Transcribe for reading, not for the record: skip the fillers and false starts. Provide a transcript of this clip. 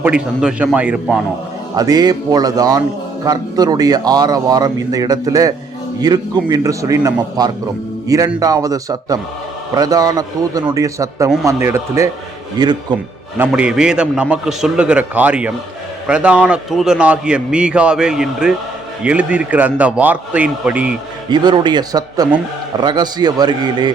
எப்படி சந்தோஷமா இருப்பானோ அதே போலதான் கர்த்தருடைய ஆரவாரம் இந்த இடத்துல இருக்கும் என்று சொல்லி நம்ம பார்க்கிறோம். இரண்டாவது சத்தம், பிரதான தூதனுடைய சத்தமும் அந்த இடத்துல இருக்கும். நம்முடைய வேதம் நமக்கு சொல்லுகிற காரியம், பிரதான தூதனாகிய மீகாவேல் என்று எழுதியிருக்கிற அந்த வார்த்தையின்படி இவருடைய சத்தமும் ரகசிய வருகையிலே.